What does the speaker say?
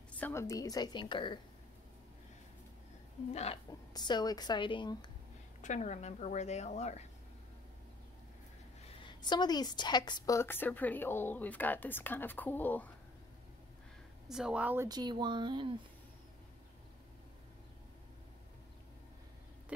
Some of these I think are not so exciting. I'm trying to remember where they all are. Some of these textbooks are pretty old. We've got this kind of cool zoology one.